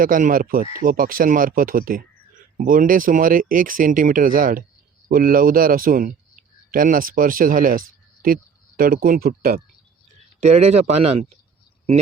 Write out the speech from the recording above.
कीटकांमार्फत व पक्ष्यांमार्फत होते. बोंडे सुमारे 1 सेंटीमीटर जाड व लवदार असून त्यांना स्पर्श झाल्यास ती तडकून फुटतात. तेरड्याच्या पानांत.